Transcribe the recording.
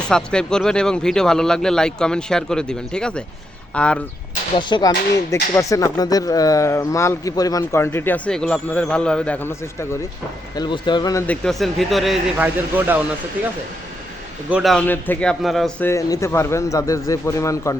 Subscribe করবেন এবং video ভালো লাগলে like, comment, share করে দিবেন, ঠিক আছে? আর দর্শক, আমি দেখতে পাচ্ছেন আপনাদের মাল কি পরিমাণ কোয়ান্টিটি আছে, এগুলো আপনাদের ভালোভাবে দেখানোর চেষ্টা করি, তাহলে বুঝতে পারবেন। আর দেখতে পাচ্ছেন ভিতরে যে ভাইদের গোডাউন আছে, ঠিক আছে? গোডাউনের থেকে আপনারা হচ্ছে নিতে পারবেন যাদের যে পরিমাণ।